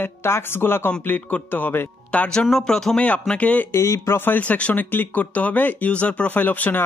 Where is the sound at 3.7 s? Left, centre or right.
Left.